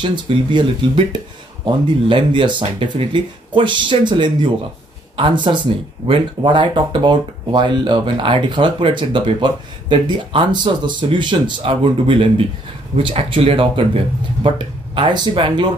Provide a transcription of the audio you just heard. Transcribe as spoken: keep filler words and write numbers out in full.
Will be a little bit on the lengthier side. Definitely questions lengthy hoga, answers nahi. When what I talked about while uh, when I I T Kharagpur had set the paper, that the answers, the solutions are going to be lengthy, which actually had occurred there. But I I S C Bangalore.